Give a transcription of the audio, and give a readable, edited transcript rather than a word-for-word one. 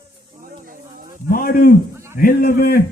ಮಾಡು ಇಲ್ಲವೇ.